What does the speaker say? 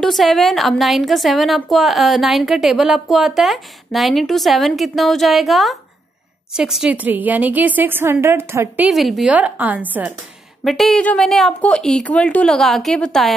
7, अब 9 का 7 आपको, 9 का टेबल आपको आता है, 9 इंटू 7 कितना हो जाएगा? 63, यानी कि 630 will be your answer. बेटे ये जो मैंने आपको इक्वल टू लगा के बताया।